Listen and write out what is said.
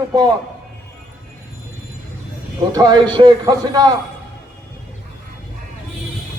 পর কোথায় শেখ হাসিনা?